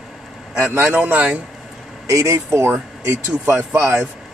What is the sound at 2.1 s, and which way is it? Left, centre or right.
Speech, right.